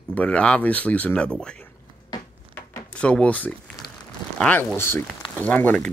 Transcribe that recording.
But it obviously is another way. So we'll see. I will see. Because I'm going to